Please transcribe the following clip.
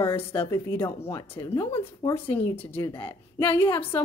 Stuff if you don't want to. No one's forcing you to do that. Now, you have some